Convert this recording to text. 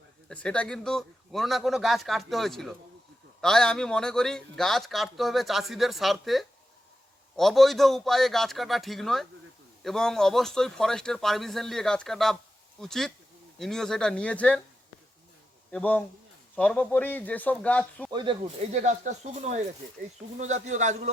সেটা কিন্তু কোনো না কোনো গাছ কাটতে হয়েছিল। তাই আমি মনে করি গাছ কাটতে হবে চাষিদের স্বার্থে, অবৈধ উপায়ে গাছ কাটা ঠিক নয় এবং অবশ্যই ফরেস্টের পারমিশন নিয়ে গাছ কাটা উচিত। ইনিও সেটা নিয়েছেন। এবং সর্বোপরি যেসব গাছ ওই দেখুন, এই যে গাছটা শুকনো হয়ে গেছে, এই শুকনো জাতীয় গাছগুলো।